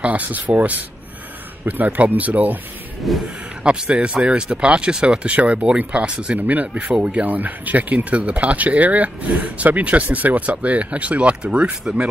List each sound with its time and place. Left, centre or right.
0.0 s speech: right
3.0 s speech: centre
3.6 s speech: right